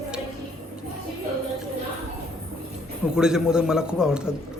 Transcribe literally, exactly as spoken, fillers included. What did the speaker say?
उकडीचे मोदक मला खूप आवडतात.